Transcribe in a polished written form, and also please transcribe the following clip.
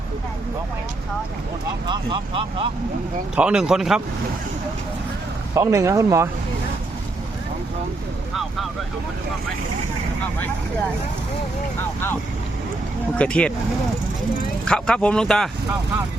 ท้องหนึ่งคนครับ ท้องหนึ่งนะคุณหมอ ข้าวข้าวด้วยเอามาข้าวไป ข้าวไป ข้าวข้าว มะเขือเทศ ครับครับผมหลวงตา ข้าวข้าว